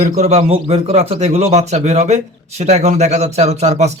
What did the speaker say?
বের করে বা মুখ বের করে, অর্থাৎ এগুলো বাচ্চা বের হবে, সেটা এখন দেখা যাচ্ছে আরো 4-5।